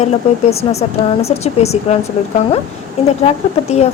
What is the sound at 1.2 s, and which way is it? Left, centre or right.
Speech, left.